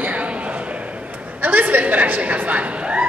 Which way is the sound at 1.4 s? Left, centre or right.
Right.